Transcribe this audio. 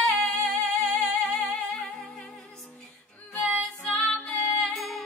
Bésame.